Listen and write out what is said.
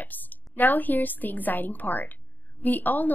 Now here's the exciting part. We all know